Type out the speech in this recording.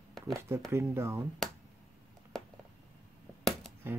Push the pin down and